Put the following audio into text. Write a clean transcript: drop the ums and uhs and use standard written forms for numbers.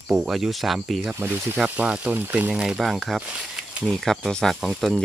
ปลูกอายุ 3 ปีครับมาดูสิครับว่าต้นเป็นยังไงบ้างครับ นี่ครับลักษณะของต้น